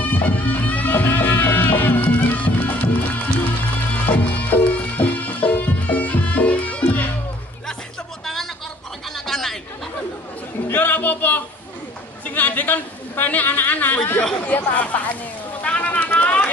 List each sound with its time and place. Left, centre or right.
0.0 s music: left
2.4 s music: left
9.1 s chatter: centre
10.7 s music: left
12.3 s a woman's voice: left
15.6 s bird: left